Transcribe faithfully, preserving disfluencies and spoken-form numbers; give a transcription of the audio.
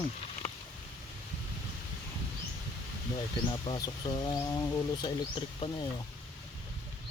Ba, pinapasok sa ulo sa electric pan eh. Oh.